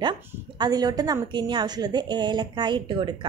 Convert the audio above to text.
അതിലോട്ട് നമുക്ക് ഇനി ആവശ്യമുള്ളത് ഏലക്കായ ഇട്ട് കൊടുക്കാം.